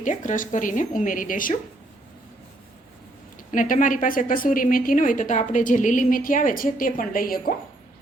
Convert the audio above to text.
રીતે ક્રશ કરીને ઉમેરી દઈશું. અને તમારી પાસે કસૂરી મેથી ન હોય તો આપણે જે લીલી મેથી આવે છે તે પણ લઈ શકો.